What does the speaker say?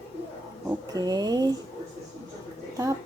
Okay. Tapos,